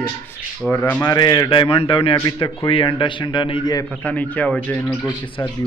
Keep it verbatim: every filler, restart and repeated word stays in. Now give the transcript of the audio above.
और हमारे diamond Dove ने अभी तक कोई अंडा शंडा नहीं दिया है, पता नहीं क्या वजह इन लोगों के साथ भी।